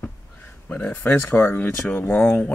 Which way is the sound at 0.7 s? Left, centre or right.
Left.